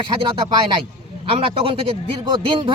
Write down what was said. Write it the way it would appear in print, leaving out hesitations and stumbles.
স্বাধীনতা পায় নাই। আমরা তখন থেকে দীর্ঘদিন ধরে।